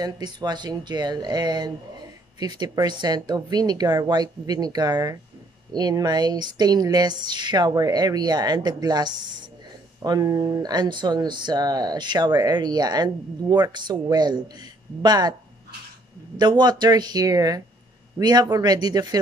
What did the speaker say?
Dishwashing gel and 50% of vinegar, white vinegar, in my stainless shower area and the glass on Anson's shower area, and works so well. But the water here, we have already the